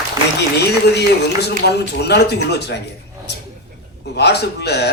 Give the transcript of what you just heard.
இன்னைக்கு நீதிபதியை விமர்சனம் பண்ணணும்னு சொன்னாலும் தூக்கி உள்ள வச்சுறாங்க. வாட்ஸ்அப்பில்.